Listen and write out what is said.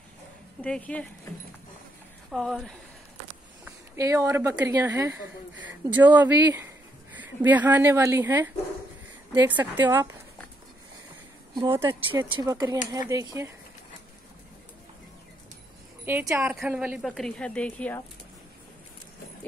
देखिए। और ये और बकरियां हैं जो अभी ब्याहने वाली हैं, देख सकते हो आप। बहुत अच्छी अच्छी बकरियां हैं। देखिए ये 4 थन वाली बकरी है, देखिए आप।